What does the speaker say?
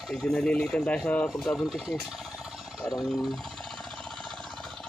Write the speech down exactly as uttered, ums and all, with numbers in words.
Medyo nalilitan tayo sa pagkabuntis niya. Parang.